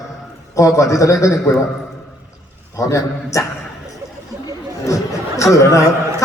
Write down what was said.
พอก่อนที่จะเล่นก็ยังคุยว่า พร้อมยัง จ้ะ เขินนะครับ